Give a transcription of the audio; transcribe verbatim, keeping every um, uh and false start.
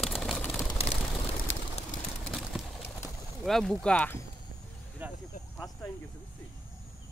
ওরা বুকা। এরা আজকে ফার্স্ট টাইম গেছে, বুঝছিস?